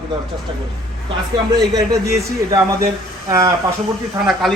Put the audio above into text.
দেওয়ার চেষ্টা করি। তো আজকে আমরা এই গাড়িটা দিয়েছি, এটা আমাদের পার্শ্ববর্তী থানা।